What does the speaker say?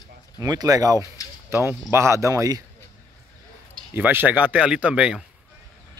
Muito legal. Então, barradão aí. E vai chegar até ali também, ó.